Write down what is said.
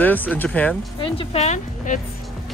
This in Japan? In Japan, it's